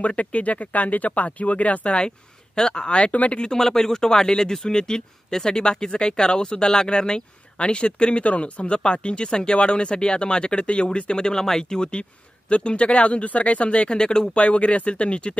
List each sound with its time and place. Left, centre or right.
0.0 s speech: left
2.0 s speech: left
3.5 s speech: centre
11.4 s speech: centre
11.8 s speech: left
13.9 s speech: left
14.3 s speech: left